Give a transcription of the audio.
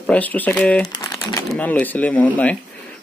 প্ৰাইচটো চাগে কিমান লৈছিলে মনত নাই।